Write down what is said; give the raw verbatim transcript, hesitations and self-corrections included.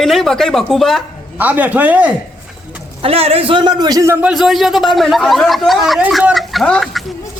નહીં બકઈ બકુબા. આ બેઠો એ. અલે અરે સોર માં ડોશી સંભળ સોરી ગયો તો બાર મહિના પહેલા. અરે સોર. હા.